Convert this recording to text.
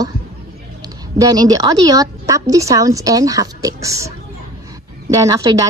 Then in the audio, tap the sounds and haptics. Then after that,